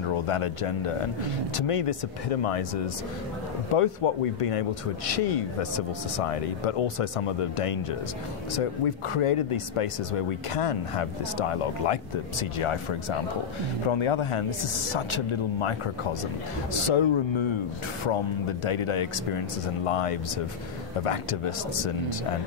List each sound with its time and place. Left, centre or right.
0.1 s a man's voice: left